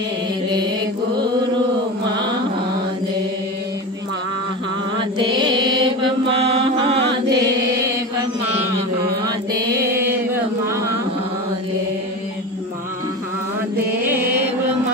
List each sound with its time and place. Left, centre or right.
5.3 s mantra: centre
7.0 s chant: right
9.2 s chant: centre